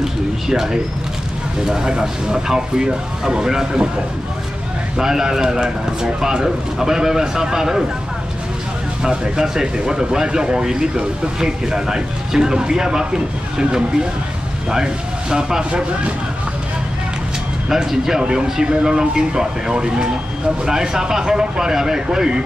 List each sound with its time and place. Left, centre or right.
0.0 s speech: centre
4.9 s speech: centre
9.0 s speech: right
17.6 s speech: centre